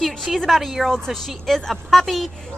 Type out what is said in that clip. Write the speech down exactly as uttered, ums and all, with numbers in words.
Cute. She's about a year old, so she is a puppy.